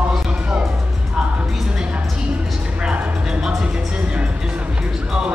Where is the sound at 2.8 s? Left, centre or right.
Right.